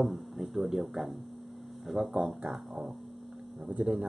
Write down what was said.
ในตัวเดียวกัน แล้วก็กรองกากออก เราก็จะได้น้ำ